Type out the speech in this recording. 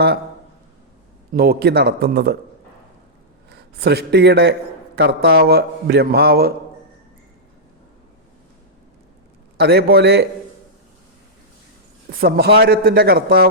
നോക്കി നടത്തുന്നത്. സൃഷ്ടിയുടെ കർത്താവ് ബ്രഹ്മാവ്, അതേപോലെ സംഹാരത്തിന്റെ കർത്താവ്.